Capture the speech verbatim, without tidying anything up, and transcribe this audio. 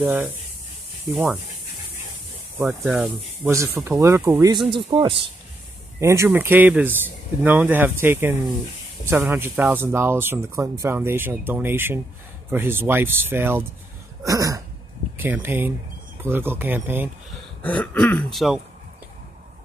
uh, he won. But um, was it for political reasons? Of course. Andrew McCabe is known to have taken seven hundred thousand dollars from the Clinton Foundation, a donation for his wife's failed campaign, political campaign. So